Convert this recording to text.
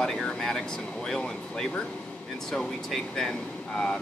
Lot of aromatics and oil and flavor. And so we take then